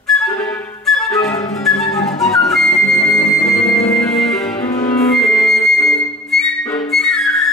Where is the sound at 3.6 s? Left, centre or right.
Centre.